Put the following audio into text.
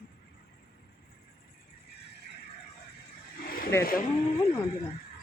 แดดก็ฮ้อนฮ้อนพี่น้อง